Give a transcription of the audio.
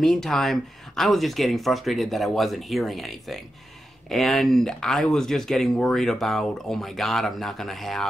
Meantime, I was just getting frustrated that I wasn't hearing anything. And I was just getting worried about, oh my God, I'm not going to have